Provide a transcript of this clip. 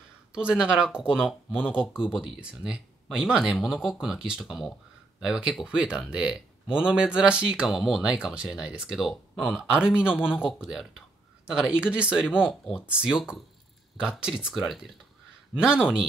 当然ながらここのモノコックボディですよね。まあ、今はね、モノコックの機種とかもだいぶ結構増えたんで、物珍しい感はもうないかもしれないですけど、まあ、このアルミのモノコックであると。だからイグジストよりも強く、がっちり作られていると。なのに、